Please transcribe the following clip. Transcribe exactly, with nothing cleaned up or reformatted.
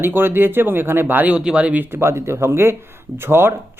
করে দিয়েছে এবং এখানে ভারী অতি ভারী বৃষ্টিপাত সঙ্গে ঝড়।